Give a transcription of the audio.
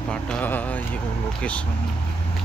यो location.